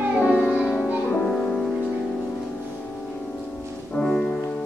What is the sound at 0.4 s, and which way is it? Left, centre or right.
Music, centre.